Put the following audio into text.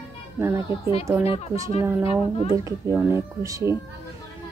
নানাকে পেয়ে তো অনেক খুশি, নানাও ওদেরকে পেয়ে অনেক খুশি।